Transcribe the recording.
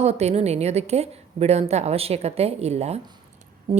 ಹೊತ್ತೇನು ನೆನೆಯೋದಕ್ಕೆ ಬಿಡೋವಂಥ ಅವಶ್ಯಕತೆ ಇಲ್ಲ.